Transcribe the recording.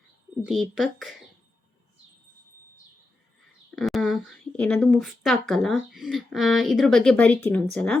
ದೀಪಕ್ ಏನದು ಮುಫ್ತಾಕ್ ಅಲ್ಲ, ಇದ್ರ ಬಗ್ಗೆ ಬರಿತೀನಿ ಒಂದ್ಸಲ.